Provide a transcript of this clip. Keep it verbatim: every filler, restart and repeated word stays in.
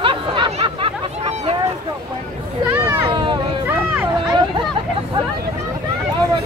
Dad! Dad!